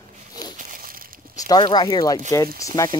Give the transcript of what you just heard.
Start it right here, like dead smack in.